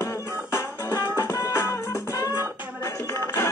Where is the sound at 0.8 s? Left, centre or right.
Left.